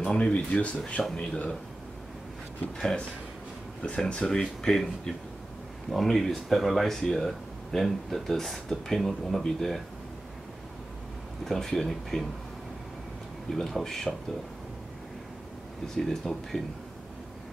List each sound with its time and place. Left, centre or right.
0.0 s speech: centre
2.8 s speech: centre
11.4 s speech: centre
13.5 s speech: centre
16.1 s speech: centre